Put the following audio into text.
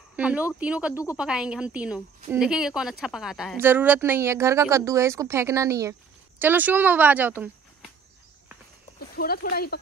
हम लोग तीनों कद्दू को पकाएंगे, हम तीनों देखेंगे कौन अच्छा पकाता है। जरूरत नहीं है, घर का कद्दू है, इसको फेंकना नहीं है। चलो शिवम अब आ जाओ तुम। तो थोड़ा थोड़ा ही।